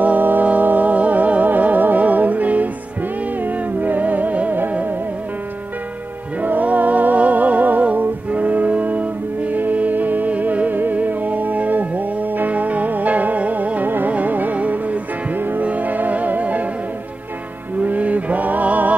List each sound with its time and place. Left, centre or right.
0.0 s music: right
6.4 s music: right
17.7 s music: right